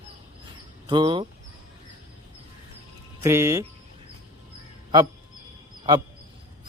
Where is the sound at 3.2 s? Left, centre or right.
Centre.